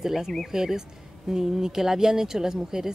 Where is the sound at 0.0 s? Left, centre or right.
Centre.